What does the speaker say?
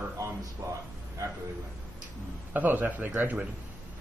On the spot after they win. I thought it was after they graduated.